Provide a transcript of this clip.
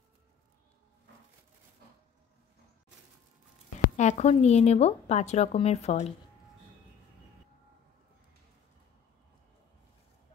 এখন নিয়ে নেব 5 রকমের ফল।